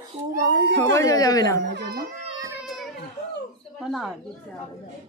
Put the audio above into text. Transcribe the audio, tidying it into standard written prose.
ও বাবা, যাবে না। না, যেতে হবে।